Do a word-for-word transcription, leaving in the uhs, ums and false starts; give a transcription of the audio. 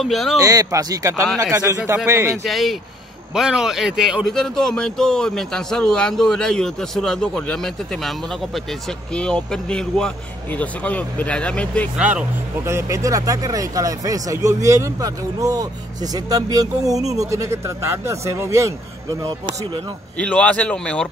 ¿No? Epa, sí, cantame ah, una cancioncita, pues. Ahí. Bueno, este, ahorita en este momento me están saludando, ¿verdad? Yo estoy saludando cordialmente, te mando una competencia aquí, Open Nirgua, y entonces, coño, verdaderamente, claro, porque depende del ataque radica la defensa. Ellos vienen para que uno se sientan bien con uno y uno tiene que tratar de hacerlo bien, lo mejor posible, ¿no? Y lo hace lo mejor.